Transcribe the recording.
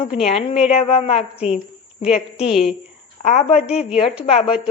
જ્ઞાન મેળવવા માગતી વ્યક્તિએ આ બધી વ્યર્થ બાબતો.